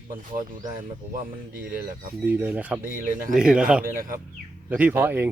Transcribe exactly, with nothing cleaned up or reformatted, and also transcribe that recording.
มันพออยู่ได้ไหมผมว่ามันดีเลยแหละครับ ดีเลยนะครับ ดีเลยนะฮะ ดีแล้วครับ มากเลยนะครับ แล้วพี่เพาะเอง